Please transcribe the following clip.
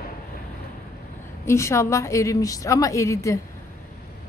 İnşallah erimiştir ama eridi.